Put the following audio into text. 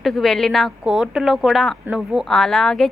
వెళ్ళినా కోర్టులో కూడా నువ్వు అలాగే.